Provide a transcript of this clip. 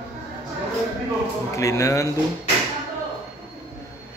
Inclinando.